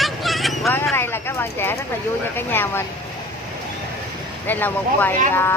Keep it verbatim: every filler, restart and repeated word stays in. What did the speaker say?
Quán ở đây là các bạn trẻ rất là vui nha cả nhà mình. Đây là một quầy.